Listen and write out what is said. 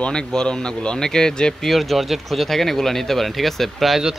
অনেক বড় ওড়নাগুলো। অনেকে যে পিওর জর্জেট খুঁজে থাকেন এগুলো নিতে পারেন, ঠিক আছে। প্রাইসও।